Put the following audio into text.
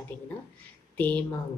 பார்த்தீங்கன்னா தேமாங்காய்.